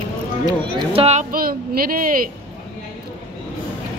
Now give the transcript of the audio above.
तो आप मेरे।